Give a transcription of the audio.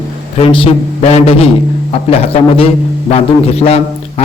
Friendship बँडही आपल्या हातामध्ये बांधून घेतला.